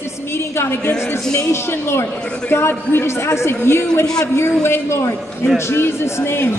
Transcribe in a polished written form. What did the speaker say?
This meeting, God, against this nation, Lord. God, we just ask that you would have your way, Lord, in Jesus' name.